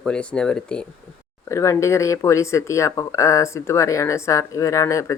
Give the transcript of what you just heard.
പോലീസിനെ വരുത്തി. ഒരു വണ്ടി നിറയെ പോലീസ് എത്തി. അപ്പോൾ സിദ്ധു പറയാണ്, സാർ ഇവരാണ്.